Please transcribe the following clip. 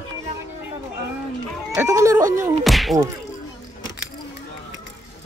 Kailangan niya ng laruan. Eto kalaruan niyo. Oh.